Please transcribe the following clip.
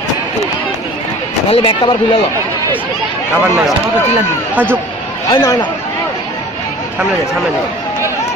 তাহলে bag cover খুলে লো। Cover নাই। হয় না, হয় না, সামনে যা, সামনে যা।